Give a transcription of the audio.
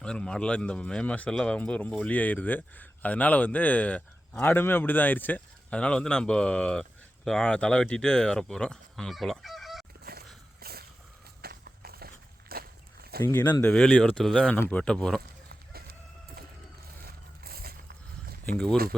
மாடெல்லாம் இந்த மே மாதத்தெல்லாம் வரும்போது ரொம்ப ஒல்லியாயிருது. அதனால் வந்து ஆடுமே அப்படி தான் ஆயிடுச்சு. அதனால் வந்து நம்ம தலை வெட்டிட்டு வரப்போகிறோம். அங்கே போகலாம். எங்கேன்னா இந்த வேலியோரத்தில் தான் நம்ம வெட்ட போகிறோம். எங்கள் ஊர்.